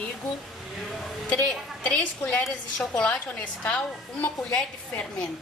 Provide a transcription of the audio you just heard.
Trigo, 3 colheres de chocolate ou Nescau, uma colher de fermento.